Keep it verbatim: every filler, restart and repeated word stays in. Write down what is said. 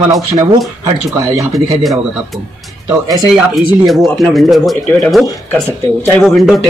वाला ऑप्शन है वो हट चुका है, यहाँ पे दिखाई दे रहा होगा आपको। तो ऐसे ही आप इजीली है वो अपना विंडो है वो एक्टिवेट है वो कर सकते हो, चाहे वो विंडो।